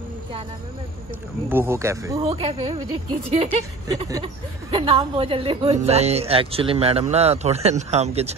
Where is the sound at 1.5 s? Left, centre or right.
Centre.